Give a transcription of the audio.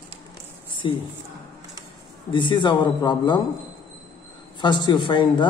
See, this is our problem. First you find the